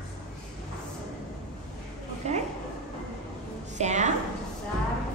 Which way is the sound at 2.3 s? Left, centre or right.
Right.